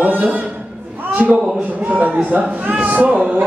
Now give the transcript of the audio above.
Moja. Shika kwa mwisho mwisho kabisa. So.